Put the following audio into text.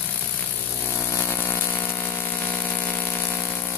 (no speech)